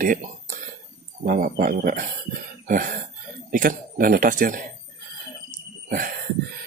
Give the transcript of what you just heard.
Dek. Bapak gerak. Nah, ini kan udah netas dia nih. Nah.